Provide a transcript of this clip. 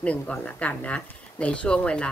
หนึ่งก่อนละกันนะ ในช่วงเวลา